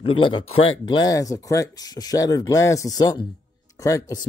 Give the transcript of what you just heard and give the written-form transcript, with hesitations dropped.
Looked like a cracked glass, a cracked, shattered glass or something. Cracked a